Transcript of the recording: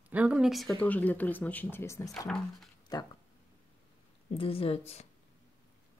Мексика тоже для туризма очень интересная страна. Так. Desserts.